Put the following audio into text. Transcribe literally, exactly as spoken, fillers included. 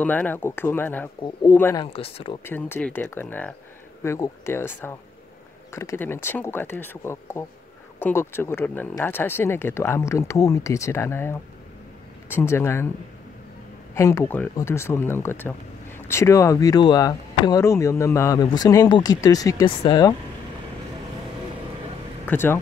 거만하고 교만하고 오만한 것으로 변질되거나 왜곡되어서 그렇게 되면 친구가 될 수가 없고 궁극적으로는 나 자신에게도 아무런 도움이 되질 않아요. 진정한 행복을 얻을 수 없는 거죠. 치료와 위로와 평화로움이 없는 마음에 무슨 행복이 있을 수 있겠어요? 그죠?